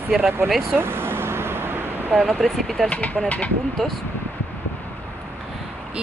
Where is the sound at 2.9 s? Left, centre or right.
Left.